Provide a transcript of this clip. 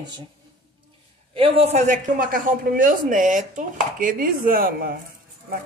Eu vou fazer aqui um macarrão para os meus netos, que eles amam.